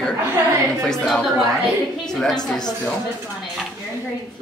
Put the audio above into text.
Here, you can place the alcohol on, so that stays still. This one is you're in grade.